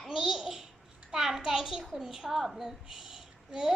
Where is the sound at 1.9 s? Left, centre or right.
Centre.